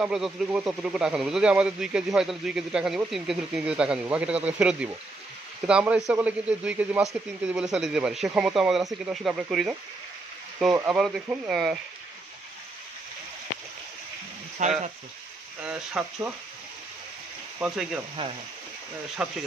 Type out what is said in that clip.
আমরা যতটুকু পাবো ততটুকু টাকা নেবো। যদি আমাদের 2 কেজি হয় তাহলে 2 কেজি টাকা নিব, 3 কেজি হলে 3 কেজি টাকা নিব, বাকি টাকা তাকে ফেরত দিব। কিন্তু আমরা ইচ্ছা করলে কিন্তু এই 2 কেজি মাছকে 3 কেজি বলে চালিয়ে দিতে পারি, সে ক্ষমতা আমাদের আছে, কিন্তু আসলে আমরা করি না। তো আবারও দেখুন, 750। 750 গ্রাম। হ্যাঁ হ্যাঁ, 700।